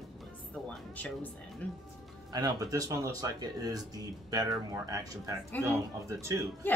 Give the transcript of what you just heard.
Was the one chosen. I know, but this one looks like it is the better, more action-packed film of the two.